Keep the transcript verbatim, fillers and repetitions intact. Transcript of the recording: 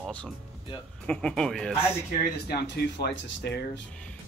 Awesome. Yep. Oh, yes. I had to carry this down two flights of stairs.